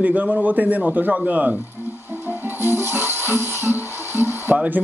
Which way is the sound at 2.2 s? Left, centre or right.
Right.